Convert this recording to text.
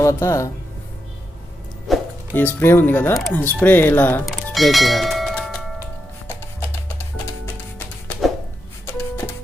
తర్వాత ఈ స్ప్రే ఉంది కదా, ఈ స్ప్రే ఇలా స్ప్రే చేయాలి.